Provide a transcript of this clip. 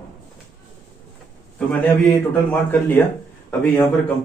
तो मैंने अभी ये टोटल मार्क कर लिया। अभी यहाँ पर।